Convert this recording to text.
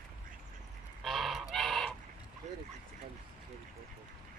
Teoretycznie palić sobie poszedł.